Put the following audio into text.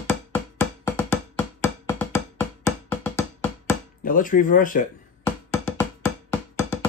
Now let's reverse it.